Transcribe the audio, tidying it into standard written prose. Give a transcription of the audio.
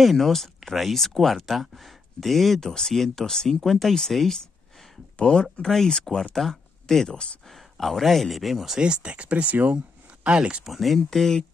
Menos raíz cuarta de 256 por raíz cuarta de 2. Ahora elevemos esta expresión al exponente.